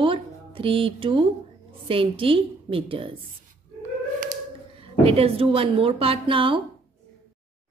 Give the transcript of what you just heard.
432 centimeters. Let us do one more part now.